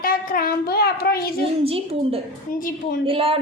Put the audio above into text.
கிராம்பு, அப்புறம் இது இஞ்சி பூண்டு. இஞ்சி பூண்டு. இல்லை.